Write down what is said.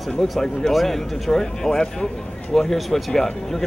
It looks like we're going to see you in Detroit. Oh, absolutely. Well, here's what you got. You're going